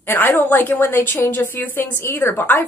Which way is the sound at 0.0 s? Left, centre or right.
Left.